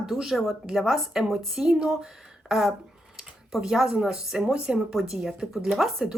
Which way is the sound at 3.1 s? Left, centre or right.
Centre.